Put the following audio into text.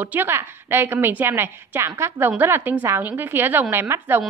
Chiếc ạ. Đây mình xem này, chạm khắc rồng rất là tinh xảo, những cái khía rồng này, mắt rồng.